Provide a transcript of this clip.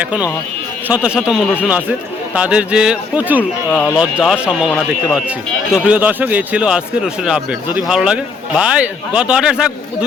এখনও শত শত মণ রসুন আছে, তাদের যে প্রচুর লজ্জা সম্ভাবনা দেখতে পাচ্ছি। তো প্রিয় দর্শক, এই ছিল আজকের রসুনের আপডেট। যদি ভালো লাগে ভাই, গত হাটের শাক।